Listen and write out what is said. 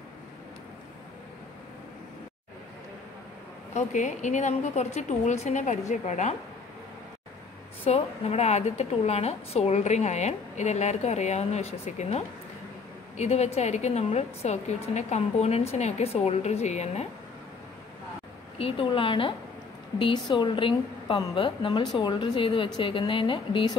Okay, ഇനി നമുക്ക് കുറച്ച് ടൂൾസിനെ പരിചയപ്പെടാം. സോ നമ്മുടെ ആദ്യത്തെ ടൂളാണ് സോൾഡറിങ് അയൺ. ഇതെല്ലാവർക്കും അറിയാമെന്ന് വിശ്വസിക്കുന്നു. ഇത് വെച്ചായിരിക്കും നമ്മൾ സർക്യൂട്ട്സിന്റെ കമ്പോണൻസിനെയൊക്കെ സോൾഡർ ചെയ്യുന്നത്. ഈ ടൂളാണ് ഡീസോൾഡറിങ് പമ്പ്. നമ്മൾ സോൾഡർ ചെയ്ത് വെച്ചേക്കുന്നതിന്.